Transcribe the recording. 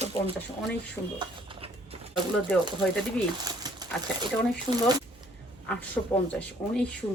50, অনেক সুন্দর। এগুলো দেওয়া হয়, এটা দিবি? আচ্ছা, এটা অনেক সুন্দর, 850, অনেক সুন্দর।